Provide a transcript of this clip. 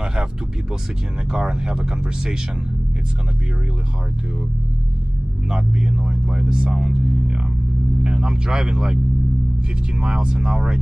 I have two people sitting in the car and have a conversation. It's gonna be really hard to not be annoyed by the sound. Yeah. And I'm driving like 15 miles an hour right